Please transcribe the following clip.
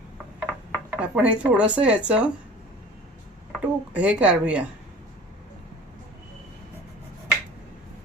आपण हे थोडंसं ह्याचं टोक हे काढूया.